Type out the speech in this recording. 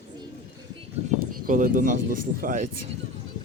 Коли до нас дослухається.